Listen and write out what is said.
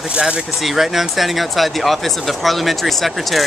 Advocacy. Right now I'm standing outside the office of the Parliamentary Secretary.